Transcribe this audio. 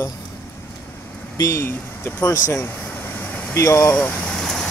Be the person, be all.